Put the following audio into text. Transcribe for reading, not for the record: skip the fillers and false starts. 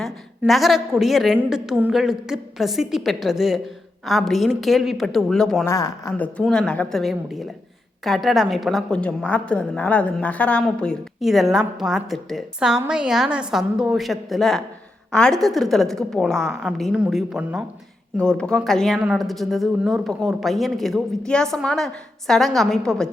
நகரக்கூடிய 2 தூண்களுக்கு பிரசித்தி பெற்றது அப்படின்னு கேள்விப்பட்டு உள்ளே போனால் அந்த தூணை நகர்த்தவே முடியலை. கட்டட அமைப்பெல்லாம் கொஞ்சம் மாற்றுனதுனால அது நகராமல் போயிருக்கு. இதெல்லாம் பார்த்துட்டு செமையான சந்தோஷத்தில் அடுத்த திருத்தலத்துக்கு போகலாம் அப்படின்னு முடிவு பண்ணோம். இங்கே ஒரு பக்கம் கல்யாணம் நடந்துட்டு இருந்தது, இன்னொரு பக்கம் ஒரு பையனுக்கு ஏதோ வித்தியாசமான சடங்கு அமைப்பை.